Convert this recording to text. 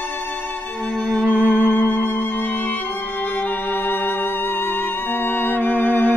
(no speech)